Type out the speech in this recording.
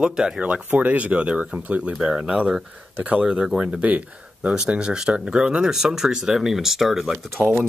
Looked at here like 4 days ago, they were completely bare, and now they're the color they're going to be. Those things are starting to grow, and then there's some trees that haven't even started, like the tall ones.